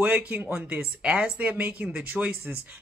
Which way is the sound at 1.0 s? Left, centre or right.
Centre.